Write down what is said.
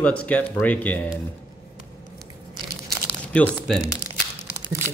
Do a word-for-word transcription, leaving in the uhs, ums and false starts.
Let's get breaking. Feels thin.